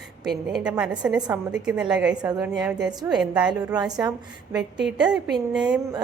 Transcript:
പിന്നെ എന്റെ മനസ്സിനെ സമ്മതിക്കുന്നില്ല ഗൈസ്. അതുകൊണ്ട് ഞാൻ വിചാരിച്ചു എന്തായാലും ഒരു പ്രാവശ്യം വെട്ടിയിട്ട് പിന്നെയും.